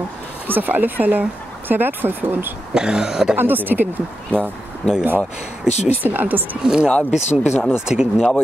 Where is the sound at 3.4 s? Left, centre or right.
Right.